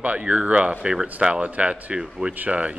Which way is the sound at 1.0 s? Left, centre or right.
Right.